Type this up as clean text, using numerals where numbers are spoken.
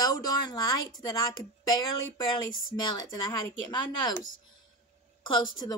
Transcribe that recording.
So darn light that I could barely, barely smell it, and I had to get my nose close to the